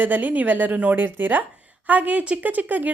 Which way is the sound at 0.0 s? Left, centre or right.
Right.